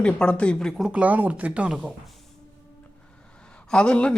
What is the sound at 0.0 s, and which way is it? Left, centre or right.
Speech, centre.